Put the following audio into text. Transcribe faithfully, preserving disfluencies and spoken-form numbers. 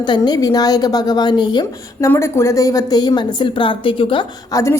തന്നെ വിനായക ഭഗവാനെയും നമ്മുടെ കുലദൈവത്തെയും മനസ്സിൽ പ്രാർത്ഥിക്കുക. അതിനു.